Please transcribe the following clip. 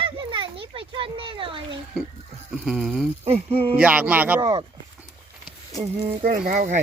ขนาดนี้ไปชนแน่นอนเลย อื้อหือยากมากครับ อื้อหือต้นมะพร้าวไข่